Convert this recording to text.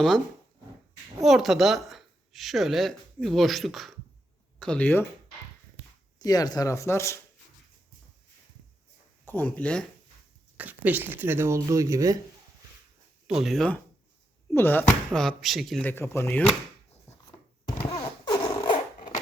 Zaman ortada şöyle bir boşluk kalıyor. Diğer taraflar komple 45 litrede olduğu gibi doluyor. Bu da rahat bir şekilde kapanıyor.